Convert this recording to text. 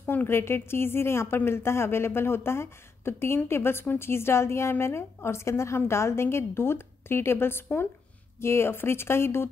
Spoon grated चीज़ ही यहाँ पर मिलता है, अवेलेबल होता है। तो 3 टेबलस्पून चीज़ डाल दिया है मैंने। और इसके अंदर हम डाल देंगे दूध 3 टेबलस्पून। ये फ्रिज का ही दूध।